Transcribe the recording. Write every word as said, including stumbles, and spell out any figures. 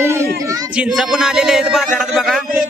चिंचा पण आलेले आहेत बाजारात बघा.